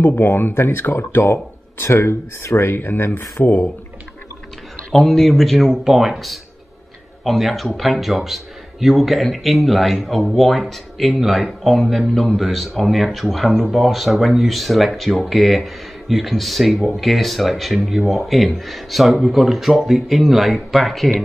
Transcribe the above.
Number 1, then it's got a dot, 2, 3, and then 4. On the original bikes, on the actual paint jobs, you will get an inlay, a white inlay on them numbers on the actual handlebar. So when you select your gear, you can see what gear selection you are in. So we've got to drop the inlay back in.